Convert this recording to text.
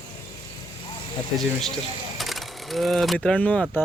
आत्याचे mister. मित्रांनो, आता.